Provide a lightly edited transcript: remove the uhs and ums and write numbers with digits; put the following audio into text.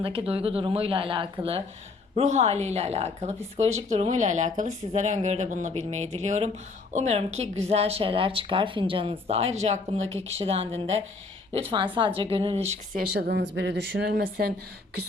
Duygu durumuyla alakalı, ruh haliyle alakalı, psikolojik durumuyla alakalı sizlere öngörüde bulunabilmeyi diliyorum. Umuyorum ki güzel şeyler çıkar fincanınızda. Ayrıca aklımdaki kişi dendiğinde lütfen sadece gönül ilişkisi yaşadığınız biri düşünülmesin.